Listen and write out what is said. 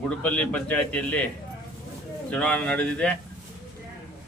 ಗುಡುಪಲ್ಲಿ ಪಂಚಾಯಿತಿಯಲ್ಲಿ ಚುನಾವಣೆ ನಡೆದಿದೆ.